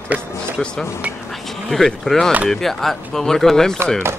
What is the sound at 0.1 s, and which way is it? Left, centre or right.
Speech, right.